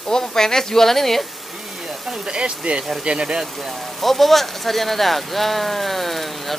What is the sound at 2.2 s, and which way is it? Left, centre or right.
Speech, right.